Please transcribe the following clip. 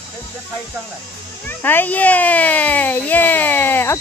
先拍一张来。哎耶耶。